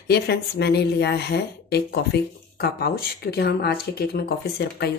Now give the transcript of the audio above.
ये फ्रेंड्स मैंने लिया है एक कॉफ़ी का पाउच, क्योंकि हम आज के केक में कॉफ़ी सिरप का यूज़।